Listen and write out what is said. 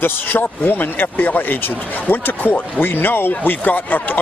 The sharp woman FBI agent went to court. We know we've got a